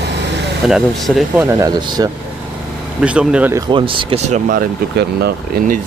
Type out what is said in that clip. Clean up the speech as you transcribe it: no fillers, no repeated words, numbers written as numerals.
Ad neɛdu ssa lixwan, ad neɛdu ssa. Mamec d awem-nniɣ a lixwan, nessekk sslam marra i imeddukar-nneɣ, inni